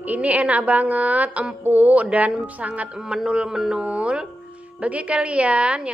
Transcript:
Ini enak banget, empuk dan sangat menul-menul. Bagi kalian yang